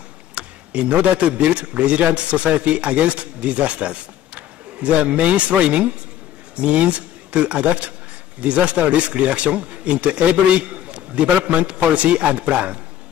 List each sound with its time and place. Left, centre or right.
0.3 s a man's voice: right